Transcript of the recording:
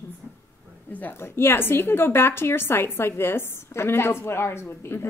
Is that like? Yeah, so you can go back to your sites like this. I'm gonna go. That's what ours would be.